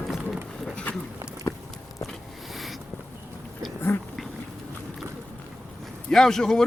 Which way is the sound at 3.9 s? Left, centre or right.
Left.